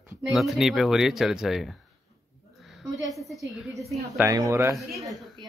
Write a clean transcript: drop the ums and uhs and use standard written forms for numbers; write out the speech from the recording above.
नथनी पे हो रही है चर्चा। ये मुझे ऐसे ऐसे चाहिए थी जैसे यहाँ टाइम हो रहा है।